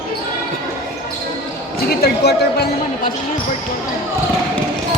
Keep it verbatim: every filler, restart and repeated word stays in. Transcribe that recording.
Sige, third quarter pa naman. Pasok na yung fourth quarter.